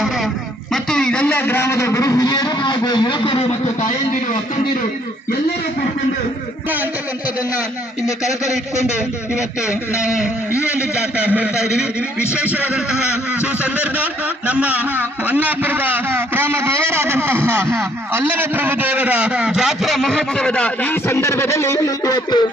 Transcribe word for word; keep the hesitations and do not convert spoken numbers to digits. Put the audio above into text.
ಮತ್ತು ಇದೆಲ್ಲ ಗ್ರಾಮದ ಗುರು ಹಿರಿಯರು ಹಾಗೂ ಯುವಕರು ಮತ್ತು ತಾಯಂದಿರು, ಅಕ್ಕಂದಿರು ಎಲ್ಲರೂ ಕೂಡ್ಕೊಂಡು ಅಂತಕ್ಕಂಥದ್ದನ್ನ ಇಲ್ಲಿ ಕಳಕಳಿ ಇಟ್ಕೊಂಡು ಇವತ್ತು ನಾವು ಈ ಒಂದು ಜಾಥಾ ಹೊರಡ್ತಾ ಇದೀವಿ. ವಿಶೇಷವಾದಂತಹ ಸುಸಂದರ್ಭ, ನಮ್ಮ ಹೊನ್ನಾಪುರದ ಗ್ರಾಮ ದೇವರಾದಂತಹ ಅಲ್ಲಮ ಪ್ರಭು ದೇವರ ಜಾತ್ರಾ ಮಹೋತ್ಸವದ ಈ ಸಂದರ್ಭದಲ್ಲಿ ಇವತ್ತು.